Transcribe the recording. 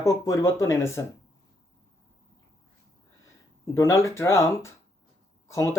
ব্যাপক পরিবর্তন এনেছেন। ডোনাল্ড ট্রাম্প ক্ষমতা।